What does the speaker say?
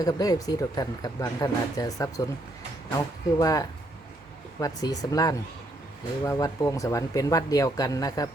ครับเด้อ FC ทุกท่านครับบางท่านอาจจะสับสนเอาคือว่า วัดศรีสำราญ หรือว่าวัดโป่งสวรรค์เป็นวัดเดียวกันนะครับ